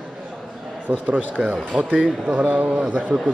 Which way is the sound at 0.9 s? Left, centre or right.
Right.